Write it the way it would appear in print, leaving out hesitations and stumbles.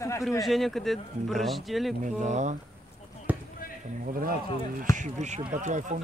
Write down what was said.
Приложение, къде бръжди или какво? Да. То не мога да няма, ще виж бати iPhone.